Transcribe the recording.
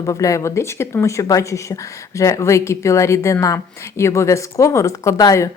Добавляю водички, тому що бачу, що вже википіла рідина. І обов'язково розкладаю.